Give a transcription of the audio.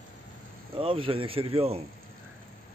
Dobrze, niech się rwią.